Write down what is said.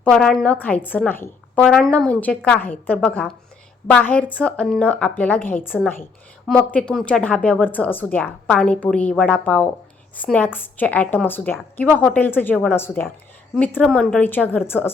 परान्न खायचं नाही. परान्न म्हणजे काय तर बघा, बाहेरचं अन्न आपल्याला घ्यायचं नाही. मग ते तुमच्या ढाब्यावरचं असू द्या, पाणीपुरी, वडापाव, स्नॅक्सचे ॲटम असू द्या किंवा हॉटेलचं जेवण असू द्या, मित्रमंडळीच्या घरचं असू.